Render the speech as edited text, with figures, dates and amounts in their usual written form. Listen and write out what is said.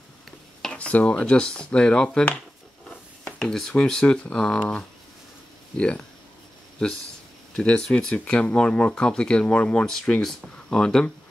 So I just lay it open in the swimsuit. Yeah, just today's swimsuit became more and more complicated, more and more strings on them.